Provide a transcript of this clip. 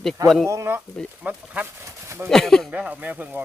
ไปกวน โค้งเนาะ มันคัดเบิ่งแม่เพิ่งเด้อ เอาแม่เพิ่งออ